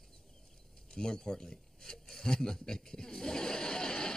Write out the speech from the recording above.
And more importantly, I'm on vacation.